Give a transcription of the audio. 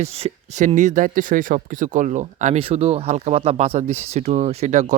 সে নিজ দায়িত্বে সে সব কিছু করলো। আমি শুধু হালকা পাতলা বাঁচা দিচ্ছি সেটা।